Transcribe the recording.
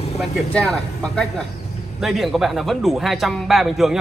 Các bạn kiểm tra này bằng cách này, đây điện của bạn là vẫn đủ 230 bình thường nhá.